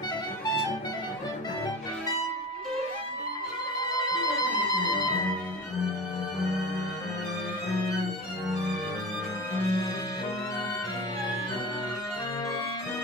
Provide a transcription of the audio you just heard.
(no speech)